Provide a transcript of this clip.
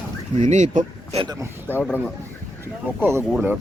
ഇനിയിപ്പം എന്റെ താഴോട്ടിറങ്ങാം. പൊക്കമൊക്കെ കൂടുതലാണ്.